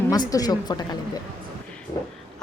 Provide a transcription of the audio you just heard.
ಮಸ್ತ್ ಶೋಕ್ ಫೋಟೋ ಕಲಿದ್ದೆ.